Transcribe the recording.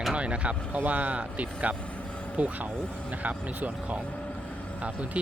งหน่อยนะครับ เพราะว่าติดกับ ภูเขานะครับ ในส่วนของ พื้นที่